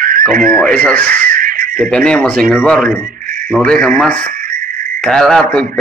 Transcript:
Como esas que tenemos en el barrio, nos dejan más calato y